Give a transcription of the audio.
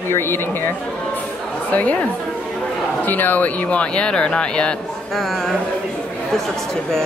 We were eating here. So yeah. Do you know what you want yet or not yet? This looks too big.